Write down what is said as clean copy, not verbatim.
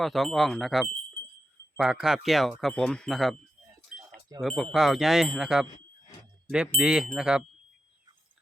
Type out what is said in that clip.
สองอ่องนะครับ ปากคาบแก้วครับผมนะครับ เผือปกเผาใหญ่นะครับ เล็บดีนะครับ